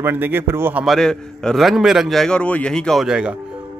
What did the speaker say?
देंगे, फिर वो हमारे रंग में रंग जाएगा और वो यहीं का हो जाएगा।